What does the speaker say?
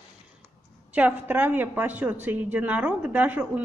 Хотя в траве пасется единорог, даже у